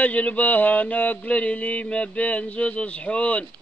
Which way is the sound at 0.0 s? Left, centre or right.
Left.